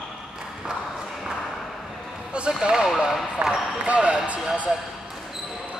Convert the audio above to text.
黑色9號兩份，挑翻兩次黑色。